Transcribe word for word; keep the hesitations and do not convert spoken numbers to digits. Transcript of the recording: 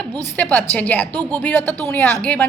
বুঝতে পারছেন যে এত গভীরতা তো উনি আগে মানে।